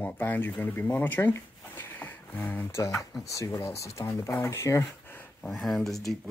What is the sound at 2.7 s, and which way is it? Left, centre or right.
Speech, left.